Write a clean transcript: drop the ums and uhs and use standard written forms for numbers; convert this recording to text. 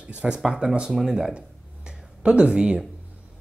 Isso faz parte da nossa humanidade. Todavia,